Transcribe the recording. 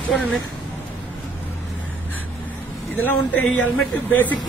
చూడండి, ఇదిలా ఉంటే ఈ హెల్మెట్ బేసిక్.